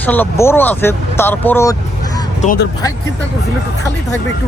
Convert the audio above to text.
মাশাআল্লাহ বড় আছে, তারপরও তোমাদের ভাই চিন্তা করছিল একটু খালি থাকবে, একটু।